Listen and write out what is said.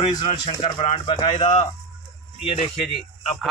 Original Shankar brand बाकायदा। ये देखिए जी, आपको।